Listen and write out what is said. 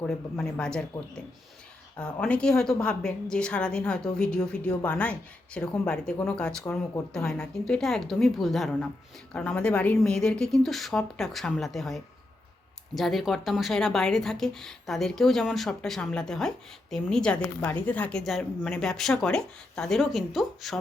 করে মানে বাজার করতে। অনেকেই হয়তো ভাববেন যে সারাদিন হয়তো ভিডিও ফিডিও বানায়, সেরকম বাড়িতে কোনো কাজকর্ম করতে হয় না, কিন্তু এটা একদমই ভুল ধারণা। কারণ আমাদের বাড়ির মেয়েদেরকে কিন্তু সবটা সামলাতে হয়। যাদের কর্তামশাইরা বাইরে থাকে তাদেরকেও যেমন সবটা সামলাতে হয়, তেমনি যাদের বাড়িতে থাকে, যার মানে ব্যবসা করে, তাদেরও কিন্তু সব।